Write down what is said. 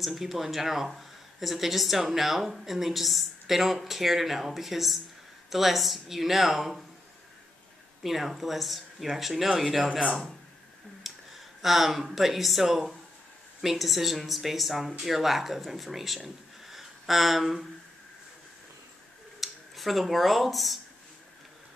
And people in general, is that they just don't know, and they don't care to know, because the less you know, the less you actually know you don't know. But you still make decisions based on your lack of information. For the world,